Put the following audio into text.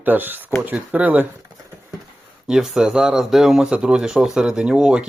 Теж скотч відкрили. І все. Зараз дивимося, друзі, що всередині. О, який